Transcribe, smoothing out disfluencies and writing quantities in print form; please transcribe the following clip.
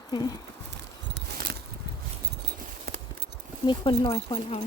มีคนลอยคนเอา